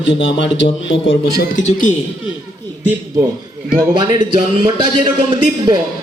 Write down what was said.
জন্য আমার জন্ম কর্ম সবকিছু কি দিব্য। ভগবানের জন্মটা যেরকম দিব্য,